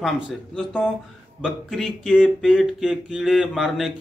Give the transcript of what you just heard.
Farm से। दोस्तों, बकरी के पेट के कीड़े मारने की।